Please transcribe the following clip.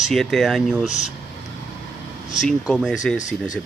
7 años, 5 meses sin ese.